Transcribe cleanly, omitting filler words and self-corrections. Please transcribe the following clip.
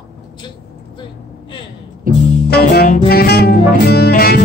2, 3, and.